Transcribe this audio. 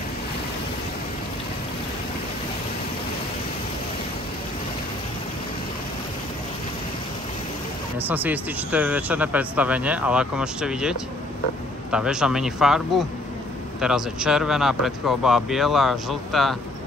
Nie som si istý, či to je večerné predstavenie, ale ako môžete vidieť, tá väža mení farbu. Teraz je červená, pred chvíľou bola biela, žltá.